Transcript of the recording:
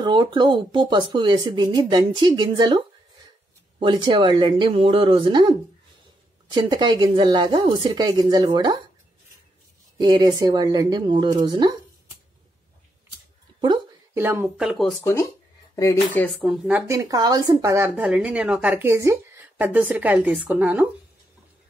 రోట్లో ఉప్పు పసుపు వేసి దీన్ని దంచి గింజలు ఒలిచేవాళ్ళండి. మూడో రోజున చింతకాయ గింజల్లాగా ఉసిరికాయ గింజలు కూడా ఏరేసేవాళ్ళండి మూడో రోజున. ఇప్పుడు ఇలా ముక్కలు కోసుకొని రెడీ చేసుకుంటున్నారు. దీనికి కావాల్సిన పదార్థాలండి, నేను ఒక అర కేజీ పెద్ద ఉసిరికాయలు తీసుకున్నాను.